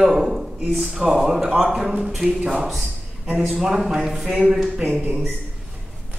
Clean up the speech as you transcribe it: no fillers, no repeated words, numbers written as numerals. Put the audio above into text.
Is called Autumn Treetops and is one of my favorite paintings.